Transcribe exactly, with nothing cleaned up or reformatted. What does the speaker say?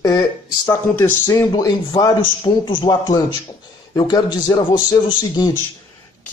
É, está acontecendo em vários pontos do Atlântico. Eu quero dizer a vocês o seguinte,